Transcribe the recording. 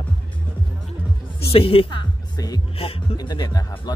สี สีพวกอินเทอร์เน็ตนะครับ